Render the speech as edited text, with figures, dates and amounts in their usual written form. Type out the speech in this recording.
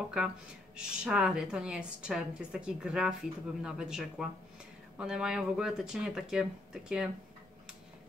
Oka. Szary, to nie jest czerń, to jest taki grafit, bym nawet rzekła. One mają w ogóle te cienie takie.